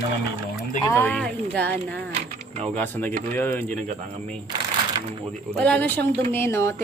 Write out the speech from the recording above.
Mga milong. Hindi kita Ah, ingana. Naugasan na gito yan, hindi naggatang kami. Uli. Wala na siyang dumi, no?